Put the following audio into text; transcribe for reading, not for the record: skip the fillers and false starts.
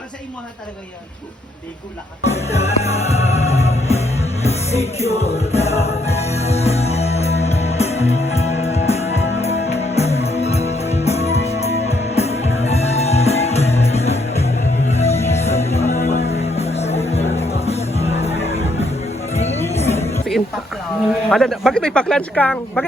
Sa imo na talaga yan. Ligo lahat. Hala, bakit may pack lunch, Kang? Bakit?